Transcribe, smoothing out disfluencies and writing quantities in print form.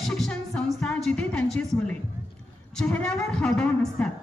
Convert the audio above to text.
शिक्षण संस्था जिथे त्यांचे स्वलय, चेहऱ्यावर हावभाव नसतात.